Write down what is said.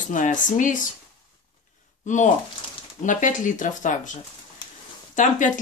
Смесь, но на 5 литров также. Там 5